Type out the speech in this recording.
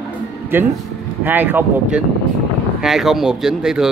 9 2019 2019 thấy thương.